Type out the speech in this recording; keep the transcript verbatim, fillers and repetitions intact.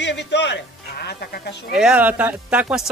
Vitória! Ah, tá com a cachorra. É, ela tá, tá com a